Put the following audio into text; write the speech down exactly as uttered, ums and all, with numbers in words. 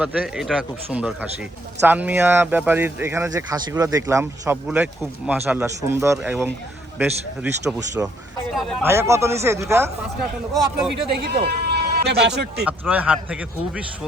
এটা খুব সুন্দর খাসি। চানমিয়া ব্যাপারীর এখানে যে খাসিগুলো দেখলাম সবগুলোই খুব মাশাআল্লাহ সুন্দর এবং বেশ হৃষ্টপুষ্ট। ভাইয়া কত নিছে এই দুইটা? ও আপনার ভিডিও দেখি তো। বাষট্টি। আত্রয় হাট থেকে খুবই।